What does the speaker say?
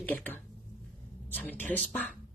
Quelqu'un. Ça ne m'intéresse pas.